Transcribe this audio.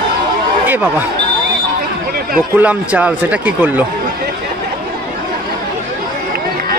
এ বাবা, গোকুলাম চার্লস এটা কি করলো?